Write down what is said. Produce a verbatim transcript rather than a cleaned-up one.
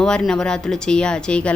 అమ్మవారి నవరాత్రులు చేయ చేయగల.